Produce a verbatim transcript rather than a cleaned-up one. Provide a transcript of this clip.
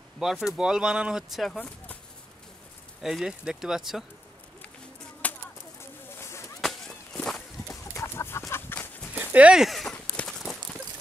বরফের বল বানানো হচ্ছে এখন, এই যে দেখতে পাচ্ছ। এই।